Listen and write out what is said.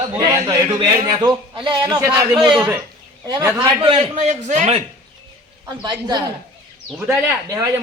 એ તો હેઠું બેડ નેથું. એટલે એનો ઈશે તારથી ખાટલો મોટું છે. નેથું એનો ખાટલો નાખતો એને. એકનો એક છે. હમણાં જ. અને ભાજી જાય. ઊભું થા લ્યા, બેહવા દે.